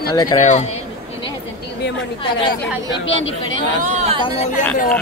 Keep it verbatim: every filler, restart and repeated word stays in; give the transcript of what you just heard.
No le creo. En ese sentido. Bien bonita la Emily. Es bien diferente. Hasta noviembre.